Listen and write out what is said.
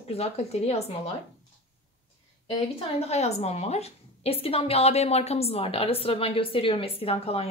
Güzel kaliteli yazmalar. Bir tane daha yazmam var. Eskiden bir AB markamız vardı. Ara sıra ben gösteriyorum eskiden kalan.